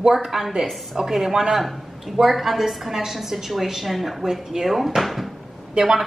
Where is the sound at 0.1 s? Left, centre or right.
Centre.